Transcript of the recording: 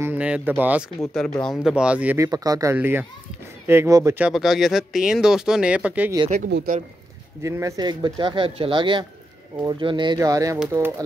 हमने दबाज कबूतर, ब्राउन दबाज, ये भी पक्का कर लिया। एक वो बच्चा पक्का किया था। 3 दोस्तों नए पक्के किए थे कबूतर, जिनमें से एक बच्चा खैर चला गया और जो नए जा रहे हैं वो तो।